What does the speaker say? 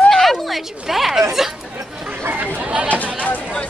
Avalanche of bags.